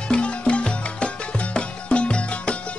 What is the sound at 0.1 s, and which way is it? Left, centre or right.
Music, left.